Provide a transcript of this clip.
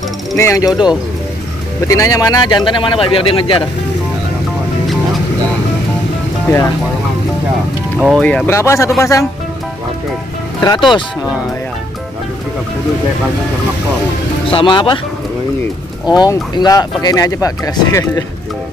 Ini yang jodoh. Betinanya mana, jantannya mana Pak, biar dia ngejar. Ya. Oh iya, berapa satu pasang? 100. Oh iya. 130 saya kasih sama kong. Sama apa? Sama ini. Oh, enggak, pakai ini aja Pak, kresek aja.